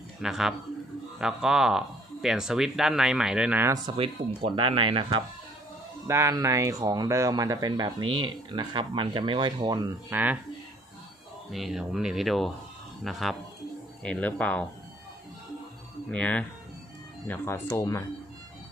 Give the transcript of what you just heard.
นะครับ แล้วก็เปลี่ยนสวิตช์ด้านในใหม่ด้วยนะ สวิตช์ปุ่มกดด้านในนะครับ ด้านในของเดิมมันจะเป็นแบบนี้นะครับ มันจะไม่ค่อยทนนะ นี่เดี๋ยวผมหนีบให้ดูนะครับ เห็นหรือเปล่า เนี่ย เดี๋ยวขอซูมมา